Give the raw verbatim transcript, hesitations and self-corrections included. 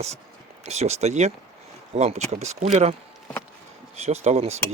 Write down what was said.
Все стає, лампочка без кулера, все стало на свої.